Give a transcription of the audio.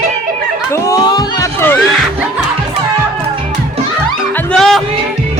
Kung ako. Ano?